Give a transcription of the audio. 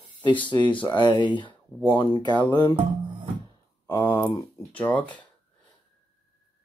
This is a 1 gallon jug.